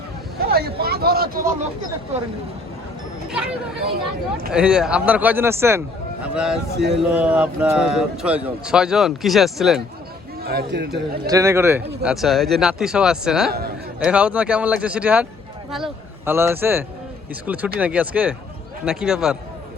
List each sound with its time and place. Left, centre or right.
0.3 s vehicle: right
0.8 s a sound: right
4.5 s speech: centre
10.4 s speech: right
11.3 s a man's voice: centre
13.5 s a man's voice: right
14.0 s a man's voice: centre